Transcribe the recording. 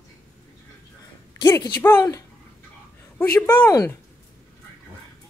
Get it, get your bone. Where's your bone?